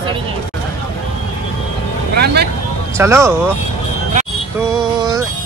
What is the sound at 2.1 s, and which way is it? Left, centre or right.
Speech, right.